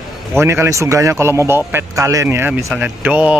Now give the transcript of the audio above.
Oh, ini kalian sukanya kalau mau bawa pet kalian ya, misalnya dog.